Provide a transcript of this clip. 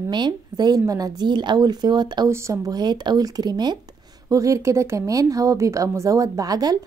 زي المناديل أو الفوط أو الشامبوهات أو الكريمات. وغير كده كمان هو بيبقى مزود بعجل.